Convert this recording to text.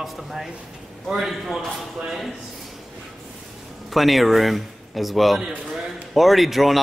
Custom made. Already drawn up the plans. Plenty of room as well. Plenty of room. Already drawn up.